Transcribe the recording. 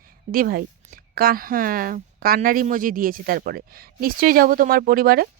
দি ভাই। হ্যাঁ, কান্নার ইমোজি দিয়েছে। তারপরে নিশ্চয়ই যাব তোমার পরিবারে।